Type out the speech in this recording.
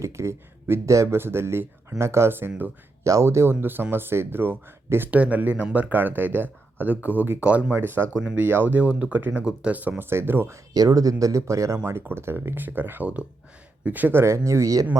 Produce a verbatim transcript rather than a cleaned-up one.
ಕಿರಿಕಿರಿ, ವಿದ್ಯಾಭ್ಯಾಸದಲ್ಲಿ, ಹಣಕಾಸಿಂದು ಯಾವುದೇ ಒಂದು ಸಮಸ್ಯೆ ಇದ್ದರೂ ಡಿಸ್ಪ್ಲೇನಲ್ಲಿ ನಂಬರ್ ಕಾಣ್ತಾ ಇದೆ, ಅದಕ್ಕೆ ಹೋಗಿ ಕಾಲ್ ಮಾಡಿ ಸಾಕು. ನಿಮ್ಮದು ಯಾವುದೇ ಒಂದು ಕಠಿಣ ಗುಪ್ತ ಸಮಸ್ಯೆ ಇದ್ದರೂ ಎರಡು ದಿನದಲ್ಲಿ ಪರಿಹಾರ ಮಾಡಿಕೊಡ್ತೇವೆ ವೀಕ್ಷಕರೇ. ಹೌದು ವೀಕ್ಷಕರೇ, ನೀವು ಏನು.